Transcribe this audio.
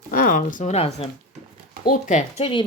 A, one są razem. UT, czyli